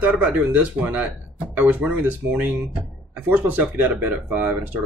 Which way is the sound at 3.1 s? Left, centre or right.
Right.